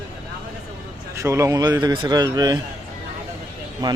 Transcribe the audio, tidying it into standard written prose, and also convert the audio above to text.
শৌলা মুলাদি থেকে ছেড়ে আসবে।